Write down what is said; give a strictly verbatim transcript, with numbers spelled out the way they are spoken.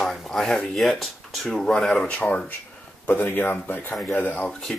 I have yet to run out of a charge, but then again, I'm that kind of guy that I'll keep